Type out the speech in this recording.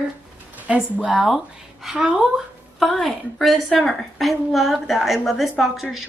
As well. How fun for the summer. I love that. I love this boxer short.